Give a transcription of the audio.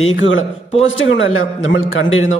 ലീക്കുകളും പോസ്റ്റുകളും എല്ലാം നമ്മൾ കണ്ടിരുന്നു.